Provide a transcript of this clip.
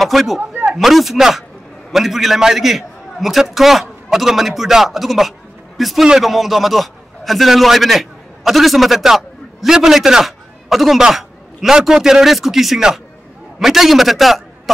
ꯃꯈꯣꯏꯕꯨ ꯃꯔꯨ ꯐꯨꯛꯅ ꯃꯅꯤꯄꯨꯔꯒꯤ ꯂꯩꯃꯥꯏꯗꯒꯤ ꯃꯨꯛꯊꯠꯈꯣ, ꯑꯗꯨꯒ ꯃꯅꯤꯄꯨꯔꯗ ꯑꯗꯨꯒꯨꯝꯕ ꯄꯤꯁꯐꯨꯜ ꯑꯣꯏꯕ ꯃꯑꯣꯡꯗꯣ ꯃꯗꯨ ꯍꯟꯖꯤꯜꯍꯜꯂꯨ ꯍꯥꯏꯕꯅꯦ꯫ ꯑꯗꯨꯒꯤꯁꯨ ꯃꯊꯛꯇ ꯂꯦꯞꯄ ꯂꯩꯇꯅ ꯑꯗꯨꯒꯨꯝꯕ ꯅꯥꯔꯀꯣ ꯇꯦꯔꯣꯔꯤꯁ ꯀꯨꯀꯤꯁꯤꯡꯅ ꯃꯩꯇꯩꯒꯤ ꯃꯊꯛꯇ।